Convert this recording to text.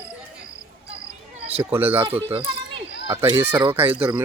शिकवलं जात होतं. आता हे सर्व काही दुर्मिळ.